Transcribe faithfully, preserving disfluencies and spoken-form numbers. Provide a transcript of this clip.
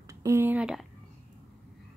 And I died.